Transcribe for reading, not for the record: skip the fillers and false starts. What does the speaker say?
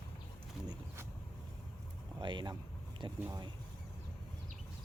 นี่ อ่อยนำจักหน่อย